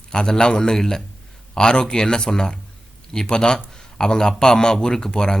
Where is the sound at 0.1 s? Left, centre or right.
Left.